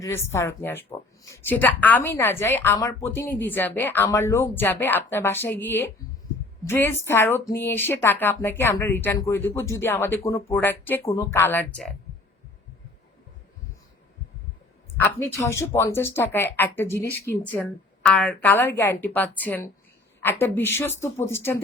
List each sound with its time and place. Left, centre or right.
0.0 s speech: centre
15.0 s speech: centre